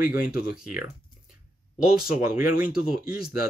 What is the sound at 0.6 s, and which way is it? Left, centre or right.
Speech, centre.